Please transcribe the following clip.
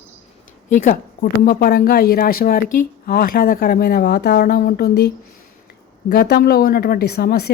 ఇక కుటుంబ పరంగా ఈ రాశి వారికి ఆహ్లాదకరమైన వాతావరణం ఉంటుంది. గతంలో ఉన్నటువంటి సమస్య.